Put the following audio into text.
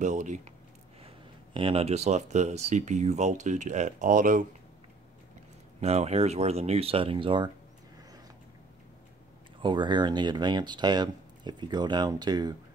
And I just left the CPU voltage at auto. Now here's where the new settings are. Over here in the advanced tab, if you go down to